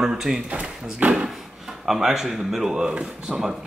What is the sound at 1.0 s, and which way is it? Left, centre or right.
Speech, right.